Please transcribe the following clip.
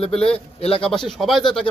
পেলে এলাকাবাসী সবাই তাকে।